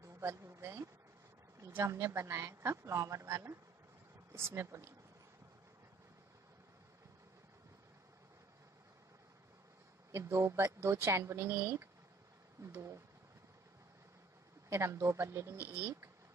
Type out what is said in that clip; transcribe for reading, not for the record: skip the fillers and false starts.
दो बल हो गए। ये जो हमने बनाया था फ्लावर वाला, इसमें बुनेंगे। ये दो चैन बुनेंगे, एक दो, फिर हम दो बल ले लेंगे, एक।